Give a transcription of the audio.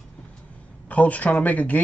Colts trying to make a game.